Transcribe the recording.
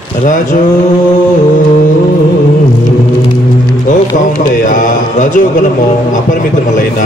రజో ఓ కౌంతేయ, రజోగుణము అపరిమితములైన.